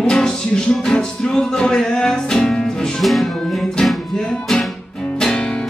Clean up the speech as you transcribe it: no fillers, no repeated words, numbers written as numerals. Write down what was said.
Miłości szukać trudno jest, kto szukał jej, ten wie.